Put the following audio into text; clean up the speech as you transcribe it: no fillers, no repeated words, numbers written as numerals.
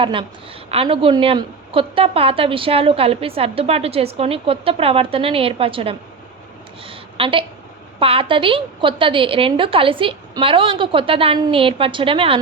అనుగుణ్యం కొత్త పాత విషయాలు కలిపి సర్దుబాటు చేసుకొని కొత్త ప్రవర్తనను ఏర్పరచడం. అంటే పాతది కొత్తది రెండు కలిసి మరో ఇంకో కొత్త దాన్ని ఏర్పరచడమే.